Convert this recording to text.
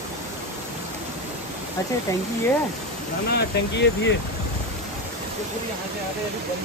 अच्छा, टंकी ये है? ना ना, टंकी ये थी। तो पूरी यहाँ से आते।